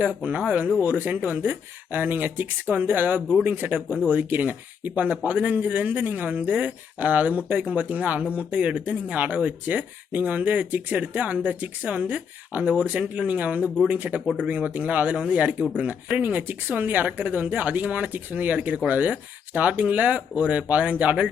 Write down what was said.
அப்படின்னா அது வந்து ஒரு சென்ட் வந்து நீங்கள் சிக்ஸ்க்கு வந்து, அதாவது ப்ரூடிங் செட்டப்க்கு வந்து ஒதுக்கிடுங்க. இப்போ அந்த 15லேருந்து நீங்கள் வந்து அது முட்டை வைக்கும் பார்த்தீங்கன்னா, அந்த முட்டையை எடுத்து நீங்கள் அடை வச்சு நீங்கள் வந்து சிக்ஸ் எடுத்து அந்த சிக்ஸை வந்து அந்த ஒரு சென்ட்டில் நீங்கள் வந்து ப்ரூடிங் செட்டப் போட்டிருப்பீங்க பார்த்தீங்களா, அதில் வந்து இறக்கி விட்ருங்க. நீங்கள் சிக்ஸ் வந்து இறக்குறது வந்து அதிகமான சிக்ஸ் வந்து இறக்கிடக்கூடாது. ஸ்டார்டிங்கில் ஒரு 15 அடல்ட்.